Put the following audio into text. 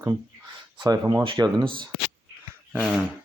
Sayfama hoş geldiniz.